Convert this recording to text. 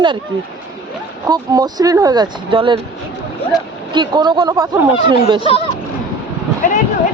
আর কি, খুব মসৃণ হয়ে গেছে জলের, কি কোনো কোনো পাথর মসৃণ বেশি।